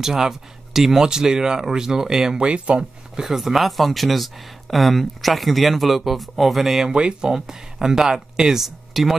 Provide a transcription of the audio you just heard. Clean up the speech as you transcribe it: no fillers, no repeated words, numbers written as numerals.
To have demodulated our original AM waveform, because the math function is tracking the envelope of an AM waveform, and that is